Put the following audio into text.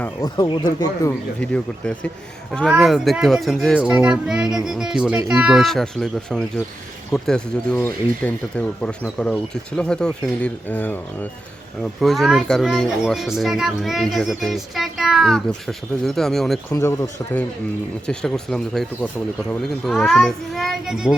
ওদেরকে একটু ভিডিও করতে আছি। আসলে আপনারা দেখতে পাচ্ছেন যে ও কি বলে এই বয়সে আসলে ব্যবসা বাণিজ্য করতে আছে, যদিও এই টাইমটাতে ওর পড়াশোনা করা উচিত ছিল, হয়তো ফ্যামিলির প্রয়োজনের কারণে ও আসলে এই জায়গাতে এই ব্যবসার সাথে জড়িত। আমি অনেকক্ষণ যাবত ওর সাথে চেষ্টা করছিলাম যে ভাই একটু কথা বলি কথা বলি, কিন্তু ও আসলে।